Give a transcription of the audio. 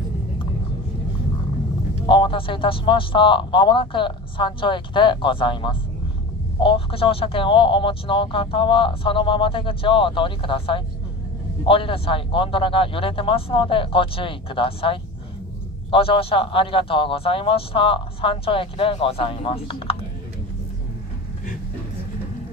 お待たせいたしました。まもなく山頂駅でございます。往復乗車券をお持ちの方はそのまま出口をお通りください。降りる際、ゴンドラが揺れてますのでご注意ください。ご乗車ありがとうございました。山頂駅でございます。